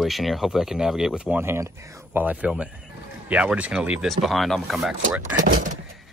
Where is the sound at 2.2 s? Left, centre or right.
Right.